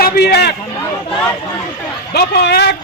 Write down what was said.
দাবি এক, দফা এক।